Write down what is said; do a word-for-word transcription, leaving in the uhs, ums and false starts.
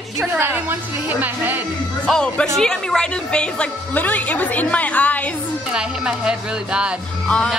Because I didn't want you to hit my head. Oh, but she hit me right in the face. Like, literally, it was in my eyes. And I hit my head really bad. On